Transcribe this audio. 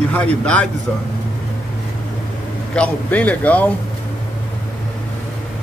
Raridades, ó. Carro bem legal.